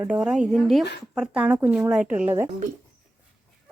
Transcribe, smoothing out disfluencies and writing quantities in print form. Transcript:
Dora ഇതിന്റെയും അപ്പുറത്താണ് കുഞ്ഞുങ്ങളായിട്ടുള്ളത്.